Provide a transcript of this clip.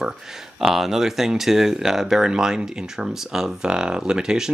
Another thing to bear in mind in terms of limitations.